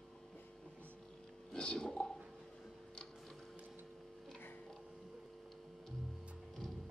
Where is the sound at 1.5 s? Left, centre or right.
Centre.